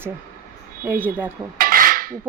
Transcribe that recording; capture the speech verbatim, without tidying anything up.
এই যে দেখো।